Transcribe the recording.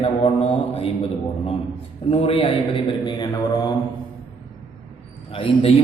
என்ன போடணும்? 50 போடணும். 100ஐயும் 50ஐயும் பெருக்கினீங்கன்னா என்ன வரும்? ஐந்தையும்.